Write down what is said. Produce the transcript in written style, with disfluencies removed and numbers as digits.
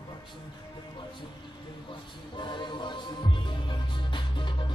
Watching, they watching, they watching, they watching me.